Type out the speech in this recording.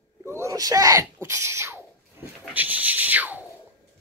You little shit.